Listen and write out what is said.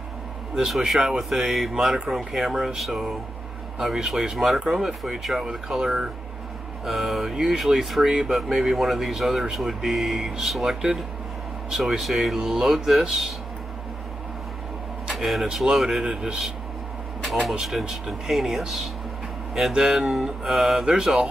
This was shot with a monochrome camera, so obviously it's monochrome. If we had shot with a color, usually three, but maybe one of these others would be selected. So we say load this, and it's loaded. It just almost instantaneous. And then there's a